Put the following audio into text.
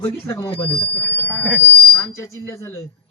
बघितलं का मोबाईल? आमच्या जिल्ह्यात झालं.